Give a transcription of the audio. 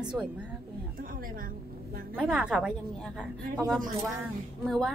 สวยมากเลยอะ ต้องเอาอะไรวางวาง ไม่วางค่ะไว้อย่างนี้ค่ะ เพราะว่ามือว่าง มือว่าง